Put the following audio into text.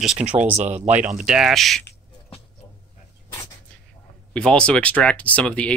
Just controls a light on the dash. We've also extracted some of the